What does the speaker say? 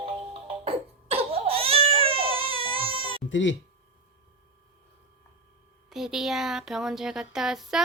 김태리. 테리야, 병원 잘 갔다 왔어?